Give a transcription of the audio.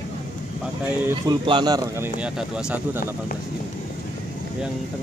Pakai full planar kali ini ada 21 dan 18 inci. Yang